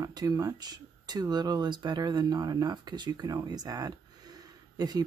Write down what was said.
Not too much. Too little is better than not enough because you can always add. If you